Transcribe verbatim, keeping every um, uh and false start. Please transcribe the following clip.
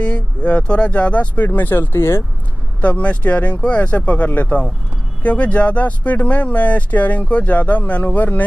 थोड़ा ज़्यादा स्पीड में चलती है तब मैं स्टीयरिंग को ऐसे पकड़ लेता हूँ, क्योंकि ज़्यादा स्पीड में मैं स्टीयरिंग को ज़्यादा मैनूवर नहीं।